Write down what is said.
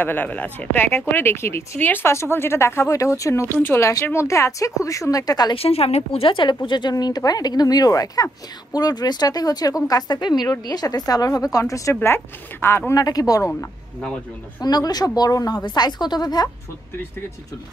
Available আছে। তো এক এক করে দেখিয়ে দিচ্ছি। Viewers, first of all যেটা দেখাবো এটা হচ্ছে নতুন চলে আসার মধ্যে আছে, খুবই সুন্দর একটা কালেকশন। সামনে পূজা, চাইলে পূজার জন্য নিতে পারেন। এটা কিন্তু মিরর ওয়ার্ক, হ্যাঁ, পুরো ড্রেসটাতে হচ্ছে এরকম কাজ থাকবে মিরর দিয়ে, সাথে সালোয়ার হবে কন্ট্রাস্টের ব্ল্যাক। আর ওড়নাটা কি বড় ওড়না? ওড়নাগুলো সব বড় ওড়না হবে। সাইজ কত হবে ভাইয়া? 36 থেকে 46।